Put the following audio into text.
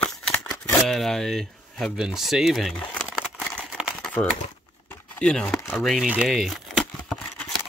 that I have been saving for, you know, a rainy day.